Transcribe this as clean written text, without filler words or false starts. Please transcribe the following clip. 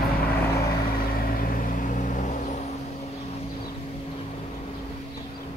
(no speech)